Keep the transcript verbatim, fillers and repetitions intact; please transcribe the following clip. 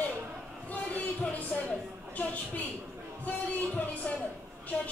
Thirty twenty-seven. Judge B. Thirty twenty-seven. Judge.